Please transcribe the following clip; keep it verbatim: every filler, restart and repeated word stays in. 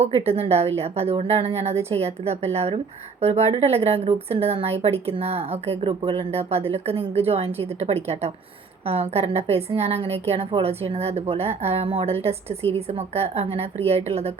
കിട്ടുന്നുണ്ടാവില്ല. അപ്പോൾ അതുകൊണ്ടാണ് ഞാനത് ചെയ്യാത്തത്. അപ്പോൾ എല്ലാവരും, ഒരുപാട് ടെലഗ്രാം ഗ്രൂപ്പ്സ് ഉണ്ട്, നന്നായി പഠിക്കുന്ന ഒക്കെ ഗ്രൂപ്പുകളുണ്ട്. അപ്പോൾ അതിലൊക്കെ നിങ്ങൾക്ക് ജോയിൻ ചെയ്തിട്ട് പഠിക്കാം കേട്ടോ. കറണ്ട് അഫയേഴ്സ് ഞാൻ അങ്ങനെയൊക്കെയാണ് ഫോളോ ചെയ്യുന്നത്. അതുപോലെ മോഡൽ ടെസ്റ്റ് സീരീസും ഒക്കെ അങ്ങനെ ഫ്രീ ആയിട്ടുള്ളതൊക്കെ.